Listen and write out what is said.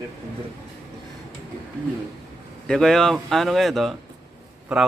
Bunder. Piye? Ya kaya anu kae to.